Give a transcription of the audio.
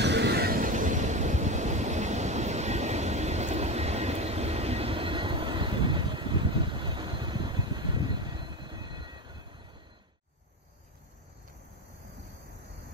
(no speech)